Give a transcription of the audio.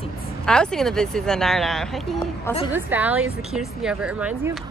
I was sitting in the seats the entire time. Also, this valley is the cutest thing ever. It reminds me of